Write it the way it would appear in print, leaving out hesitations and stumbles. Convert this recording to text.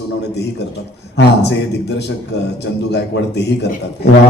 सोनवणे तेही करतात. आमचे दिग्दर्शक चंदू गायकवाड तेही करतात.